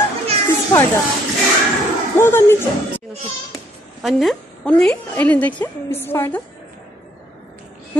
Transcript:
Yusuf Arda. Ne oldu anneciğim? Anne, o ne elindeki Yusuf Arda?